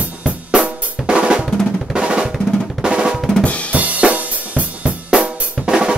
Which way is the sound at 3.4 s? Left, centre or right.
Left.